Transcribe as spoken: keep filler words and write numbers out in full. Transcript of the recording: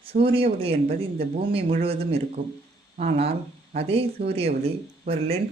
சூரிய ஒளி என்பது இந்த பூமி முழுவதும் இருக்கும். ஆனால் அதே சூரிய ஒளி ஒரு லென்ஸ்.